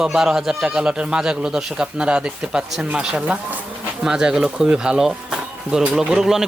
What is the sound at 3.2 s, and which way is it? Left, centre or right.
Speech, right.